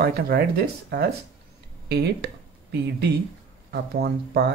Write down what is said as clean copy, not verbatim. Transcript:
I can write this as 8PD upon pi.